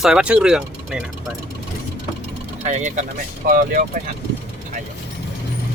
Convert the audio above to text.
ซอยวัดช่างเรืองนี่นะครับซอยนี้ ถ่ายอย่างเงี้ยกันนะแม่พอเลี้ยวไปหันถ่ายอยู่